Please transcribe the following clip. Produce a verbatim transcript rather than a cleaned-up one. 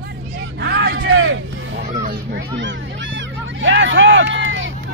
Nice, Jay! Oh, I don't got my teammate. Yes, Hook!